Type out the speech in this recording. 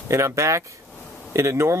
And I'm back in a normal